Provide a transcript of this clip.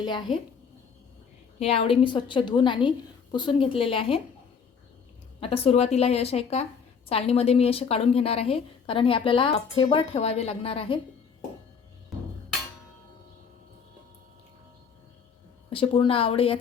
आहे. हे आवळे मी स्वच्छ धुवून आणि पुसून घेतलेले आहे. आता सुरुवातीला हे अशा एका चाळणीमध्ये मी असे काढून घेणार आहे, कारण हे आपल्याला वाफेवर ठेवावे लागणार आहे. असे पूर्ण आवळे या.